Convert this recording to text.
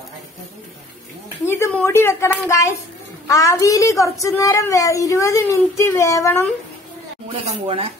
ഇനി ഇത് മൂടി വെക്കണം ഗായ്സ്. ആവിയിൽ കുറച്ചു നേരം 20 മിനിറ്റ് വേവണം. മൂടി വെക്കാൻ പോവാണേ.